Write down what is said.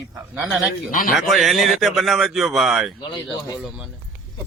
ના ના, નાખ્યો. નાખો, એની રીતે બનાવવા દ્યો ભાઈ. બોલો મને.